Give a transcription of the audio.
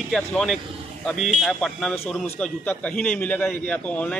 Decathlon एक अभी है पटना में शोरूम, उसका जूता कहीं नहीं मिलेगा, या तो ऑनलाइन।